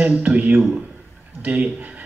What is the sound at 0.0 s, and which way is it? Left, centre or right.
Speech, right.